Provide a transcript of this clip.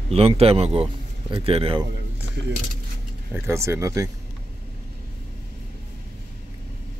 Long time ago. Okay, anyhow. I can't say nothing.